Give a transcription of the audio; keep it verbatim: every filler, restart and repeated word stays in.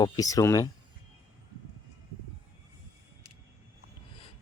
Office রুমে।